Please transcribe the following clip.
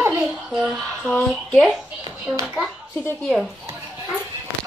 Quê? Senta aqui, ó.